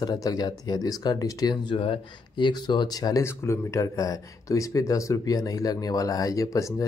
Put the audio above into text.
तक जाती है। तो इसका डिस्टेंस जो है 146 किलोमीटर का है। तो इस पर 10 रुपया नहीं लगने वाला है। ये पैसेंजर।